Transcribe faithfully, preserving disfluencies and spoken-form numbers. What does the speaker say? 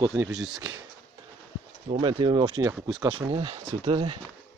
Подготвени физически. До момента имаме още няколко изкачвания. Целта е.